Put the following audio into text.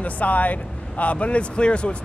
The side, but it is clear, so it's